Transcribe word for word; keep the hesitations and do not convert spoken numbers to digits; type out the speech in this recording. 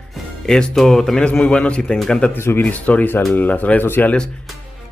Esto también es muy bueno si te encanta a ti subir stories a las redes sociales.